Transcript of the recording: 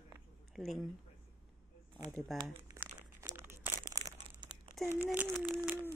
Ling. O, diba? Tanan!